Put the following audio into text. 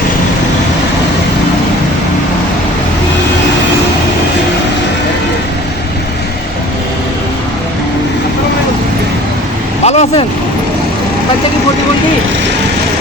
ভালো আছেন? বাচ্চা কি প্রতিবন্ধী?